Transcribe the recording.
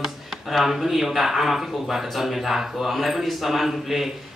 र हामी पनि एउटा आमाकै कोखबाट जन्मेर आएको, हामीलाई पनि समान रूपले।